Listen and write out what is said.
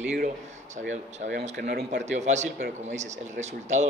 Peligro, sabíamos que no era un partido fácil, pero como dices, el resultado.